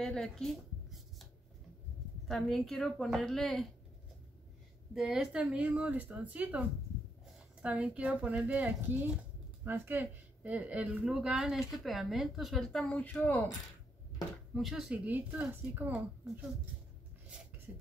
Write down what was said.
Aquí también quiero ponerle de este mismo listoncito. También quiero ponerle aquí, más que el glue gun, este pegamento suelta muchos hilitos, así como mucho que se